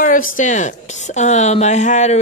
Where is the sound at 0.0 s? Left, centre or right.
Left.